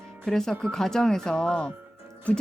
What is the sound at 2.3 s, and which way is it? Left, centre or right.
Music, left.